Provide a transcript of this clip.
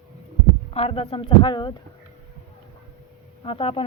अर्धा चमचा हळद. आता आपण